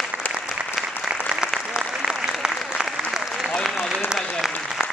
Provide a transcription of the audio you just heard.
آقای نادر تجلی.